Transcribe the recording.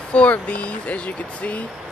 Four of these, as you can see.